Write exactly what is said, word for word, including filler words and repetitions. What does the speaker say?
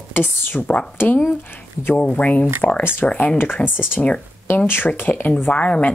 Disrupting your rainforest, your endocrine system, your intricate environment.